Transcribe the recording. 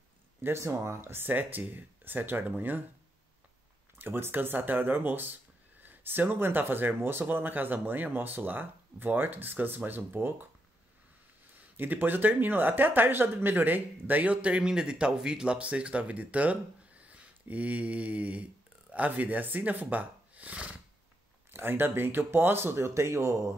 Deve ser umas 7 horas da manhã. Eu vou descansar até a hora do almoço. Se eu não aguentar fazer almoço, eu vou lá na casa da mãe, almoço lá, volto, descanso mais um pouco. E depois eu termino. Até a tarde eu já melhorei. Daí eu termino de editar o vídeo lá pra vocês que eu tava editando. E a vida é assim, né, fubá? Ainda bem que eu posso, eu tenho.